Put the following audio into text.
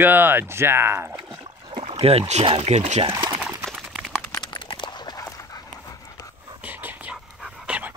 Good job. Good job, good job. Get it, get it, get it. Get it, boy.